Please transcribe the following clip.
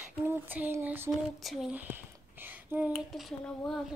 New thing that's new to me. New make it to the world.